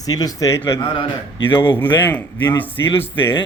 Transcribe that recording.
సీలుస్తే ఇట్లా ఇది ఒక హృదయం, దీన్ని సీలుస్తే.